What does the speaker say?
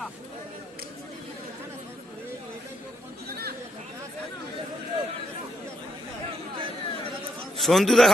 সন্তুদা।